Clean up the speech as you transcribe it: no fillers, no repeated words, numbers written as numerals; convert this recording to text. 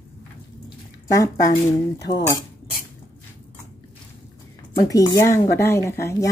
ลาบปลานิลทอด บางทีย่างก็ได้นะคะ